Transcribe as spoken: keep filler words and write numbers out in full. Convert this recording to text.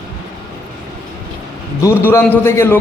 দূর দূরান্ত থেকে লোক।